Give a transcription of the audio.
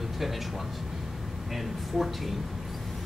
10-inch ones, and 14.